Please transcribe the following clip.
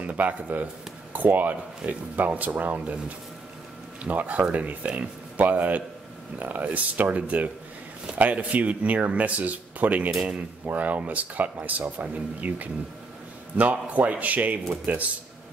On the back of the quad, it would bounce around and not hurt anything. But it started to, I had a few near misses putting it in where I almost cut myself. I mean, you can not quite shave with this.